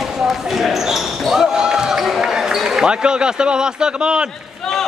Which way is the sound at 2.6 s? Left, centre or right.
Centre.